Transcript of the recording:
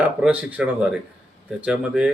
प्रशिक्षणाद्वारे त्याच्यामध्ये.